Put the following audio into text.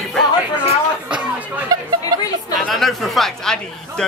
And I know for a fact, Addy,